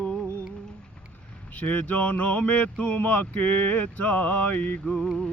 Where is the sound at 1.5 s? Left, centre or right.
Left.